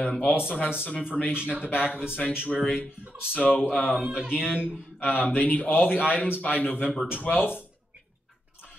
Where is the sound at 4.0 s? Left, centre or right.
Right.